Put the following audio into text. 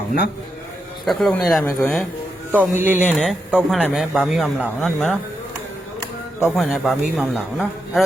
နော်။ Start ခလုတ်နှိပ်လိုက်မယ်ဆိုရင်တော့မီးလေးလင်းတယ်တော့ဖွင့်လိုက်မယ်ဘာမီးမှမလာအောင်နော်ဒီမှာနော်တော့ဖွင့်တယ်ဘာမီးမှမလာအောင်နော်အဲ့တော့။